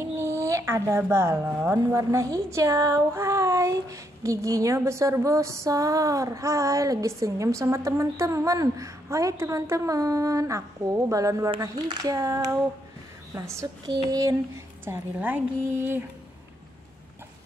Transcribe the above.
Ini ada balon warna hijau. Hai, giginya besar-besar. Hai, lagi senyum sama teman-teman. Hai teman-teman, aku balon warna hijau. Masukin, cari lagi.